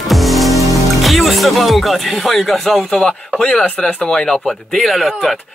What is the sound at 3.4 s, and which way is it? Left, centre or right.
Speech, centre.